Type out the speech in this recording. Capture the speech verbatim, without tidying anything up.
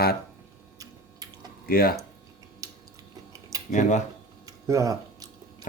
ดเกลือแม่นวะ เพื่อ